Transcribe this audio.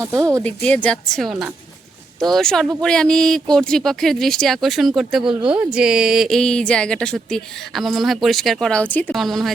মতো ওদিক দিয়ে যাচ্ছেও না। তো সর্বোপরি আমি কর্তৃপক্ষের দৃষ্টি আকর্ষণ করতে বলবো যে এই জায়গাটা সত্যি আমার মনে হয় পরিষ্কার করা উচিত। আমার মনে হয়।